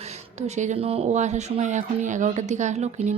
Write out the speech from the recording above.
তো সেই জন্য ও আসার সময় এখনই 11টার দিকে আসলো, কিনে।